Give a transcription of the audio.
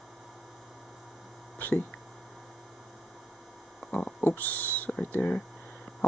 See. Oh, oops, right there.